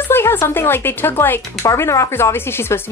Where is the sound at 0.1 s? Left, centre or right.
Left.